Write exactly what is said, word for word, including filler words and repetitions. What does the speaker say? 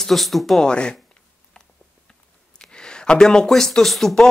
Stupore. Abbiamo questo stupore.